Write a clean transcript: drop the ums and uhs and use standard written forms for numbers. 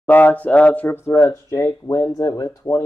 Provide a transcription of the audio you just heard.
Box of Triple Threads. Jake wins it with 20.